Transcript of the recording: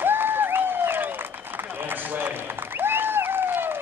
Dan Swain.